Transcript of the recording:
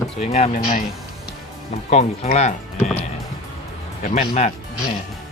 สวยงามยังไง ลำกล้องอยู่ข้างล่าง แต่แม่นมากแหม